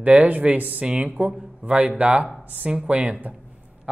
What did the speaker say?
10 vezes 5 vai dar 50.